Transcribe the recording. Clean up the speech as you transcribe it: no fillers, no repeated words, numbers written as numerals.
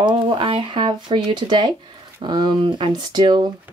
All I have for you today. I'm still